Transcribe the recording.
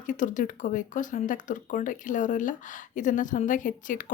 ತುರಿದಿಟ್ಕೋಬೇಕು. ಸಣ್ಣದಾಗಿ ತುರ್ಕೊಂಡು ಕೆಲವರೆಲ್ಲ ಇದನ್ನು ಸಣ್ಣದಾಗಿ ಹೆಚ್ಚಿಟ್ಕೊಂಡು.